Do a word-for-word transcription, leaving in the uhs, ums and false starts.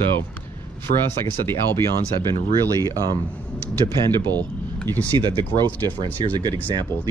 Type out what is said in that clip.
So for us, like I said, the Albions have been really um, dependable. You can see that the growth difference. Here's a good example.